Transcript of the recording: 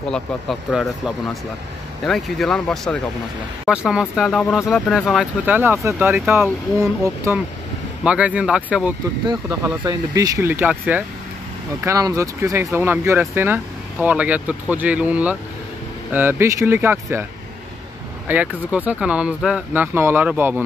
Qo'llab-quvvatlab turaverasizlar obunachilar. Demak, videolarni boshladik obunachilar. Boshlamasdan oldin obunachilar bir narsani aytib o'taylik. Hozir Darital un Optim magazinda aksiya bo'lib turibdi. Xudo xolasa endi 5 kunlik aksiya. Kanalimizga o'tib ko'rsangizlar, uni ham ko'rasizlar, yana tovarlar kelib turibdi, Xo'jayli unlar. 5 kunlik aksiya. Agar qiziq bo'lsa, kanalimizda narx-navolari bor buni.